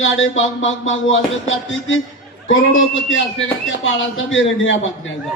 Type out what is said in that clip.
गाडी बाग बाग बाग वाजत जाते ती करोडोपती असलेल्या त्या बाळाचा बेरणी या बातम्या.